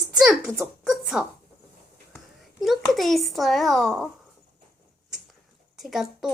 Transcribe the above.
진짜 예쁘죠? 그쵸? 이렇게 돼 있어요. 제가 또.